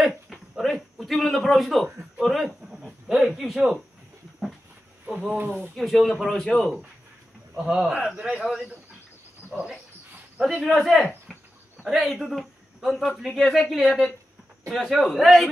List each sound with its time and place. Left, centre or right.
0.3 s a sound: centre
2.0 s speech: centre
2.6 s a sound: centre
5.4 s speech: right
5.8 s speech: centre
7.5 s speech: centre
11.3 s cricket: centre
11.8 s a man's voice: centre